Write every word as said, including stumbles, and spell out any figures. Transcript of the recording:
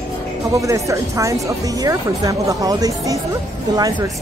However, there are certain times of the year, for example, the holiday season, the lines are